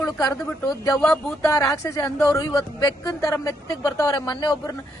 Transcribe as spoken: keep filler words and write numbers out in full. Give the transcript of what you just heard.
ಕರೆದು ಬಿಟ್ಟು ದೆವ್ವ, ಭೂತ, ರಾಕ್ಷಸಿ ಅಂದವ್ರು ಇವತ್ತು ಬೆಕ್ಕನ್ ತರ ಮೆತ್ತಗ್ ಬರ್ತಾವ್ರೆ. ಮೊನ್ನೆ ಒಬ್ರನ್ನ.